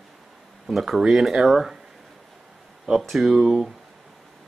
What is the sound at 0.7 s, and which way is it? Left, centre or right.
Speech, centre.